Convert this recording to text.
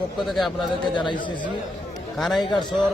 পক্ষ থেকে আপনাদেরকে জানাইতেছি, কানাইঘাট শহর।